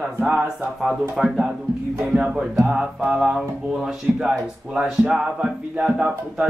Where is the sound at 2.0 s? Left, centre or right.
Right.